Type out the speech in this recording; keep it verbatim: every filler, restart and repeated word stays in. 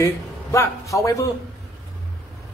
But however,